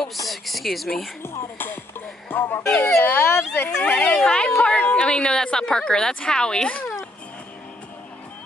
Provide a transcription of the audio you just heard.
Oops, excuse me. He loves attention. Hi, Park. I mean, no, that's not Parker. That's Howie.